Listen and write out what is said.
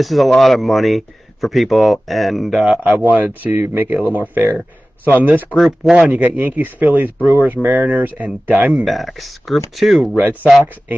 This is a lot of money for people, and I wanted to make it a little more fair. So on this group one, you got Yankees, Phillies, Brewers, Mariners, and Diamondbacks. Group two, Red Sox,